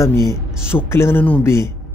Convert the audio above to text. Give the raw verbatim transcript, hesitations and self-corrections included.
Min ye so kelen kelenninw bɛ yen.